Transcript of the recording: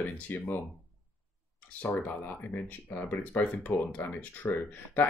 Into your mum. Sorry about that image, but it's both important and it's true. That